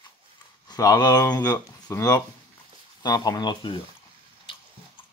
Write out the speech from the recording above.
啥个东西，什么都在旁边都是。